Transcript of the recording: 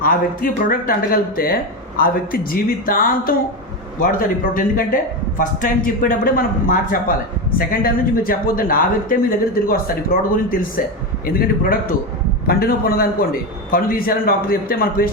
ఆ వ్యక్తికి ప్రోడక్ట్ అంటగలిపితే ఆ వ్యక్తి జీవితాంతం వాడుతాడు ఈ ప్రోడక్ట్. ఎందుకంటే ఫస్ట్ టైం చెప్పేటప్పుడే మనం మాట చెప్పాలి, సెకండ్ టైం నుంచి మీరు చెప్పొద్దండి. ఆ వ్యక్తే మీ దగ్గర తిరిగి వస్తాడు ఈ ప్రోడక్ట్ గురించి తెలిస్తే. ఎందుకంటే ఈ ప్రోడక్ట్ పంటి నొప్పి ఉన్నదనుకోండి, పన్ను తీసేయాలని డాక్టర్ చెప్తే మన పేస్ట్.